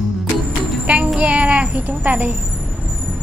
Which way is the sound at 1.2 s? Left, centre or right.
Right.